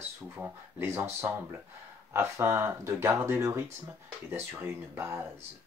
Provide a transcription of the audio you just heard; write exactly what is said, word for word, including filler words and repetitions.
Souvent les ensembles afin de garder le rythme et d'assurer une base.